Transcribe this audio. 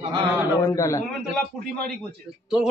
মোমেনটোলা পুটিমারি কোচে। তোর।